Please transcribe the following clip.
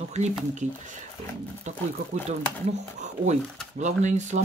Хлипенький. Такой какой-то, ну, ой, главное не сломать.